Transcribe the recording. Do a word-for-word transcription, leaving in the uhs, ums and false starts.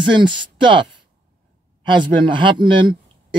Stuff has been happening.